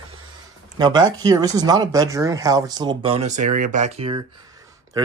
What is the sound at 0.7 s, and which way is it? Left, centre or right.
Speech, centre.